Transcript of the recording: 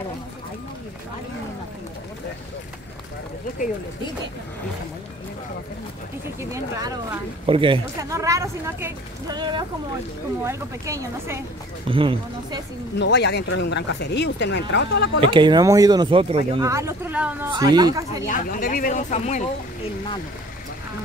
Ay, no, es que yo les digo. Es que bien raro, va. ¿Por qué? O sea, no raro, sino que yo lo veo como algo pequeño, no sé. O no sé si... No, allá adentro es un gran caserío. Usted no ha entrado a toda la colonia. Es que ahí no hemos ido nosotros. Ah, al otro lado no. Sí. Hay más caserío. Allá donde vive don Samuel. El nano.